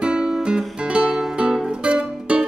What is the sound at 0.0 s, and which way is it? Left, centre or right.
Music, centre.